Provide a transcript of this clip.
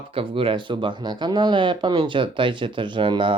Łapkę w górę, subach na kanale. Pamiętajcie też, że na